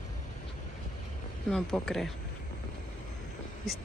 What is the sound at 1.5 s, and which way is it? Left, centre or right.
Speech, centre.